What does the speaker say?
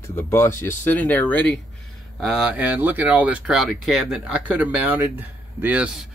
To the bus, just sitting there ready. And look at all this crowded cabinet. I could have mounted this.